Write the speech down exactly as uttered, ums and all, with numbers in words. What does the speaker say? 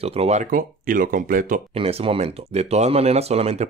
Otro barco y lo completo en ese momento. De todas maneras, solamente